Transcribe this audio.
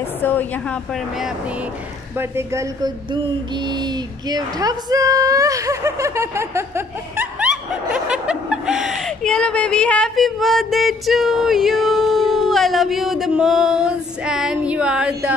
सो यहाँ पर मैं अपनी बर्थडे गर्ल को दूंगी gift. Hafsa, yellow baby, happy birthday to you. I love you the most and you are the